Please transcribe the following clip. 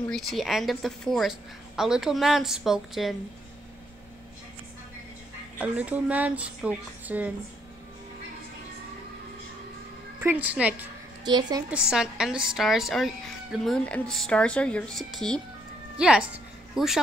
Reached the end of the forest, a little man spoke in. A little man spoke in. Prince Nick, do you think the sun and the stars are the moon and the stars are yours to keep? Yes. Who shall